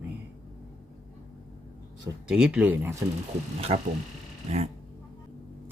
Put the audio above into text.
สดจี๊ดเลยนะสนิมขุมนะครับผมนะฮะ